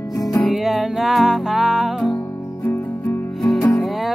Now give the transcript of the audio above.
See it now.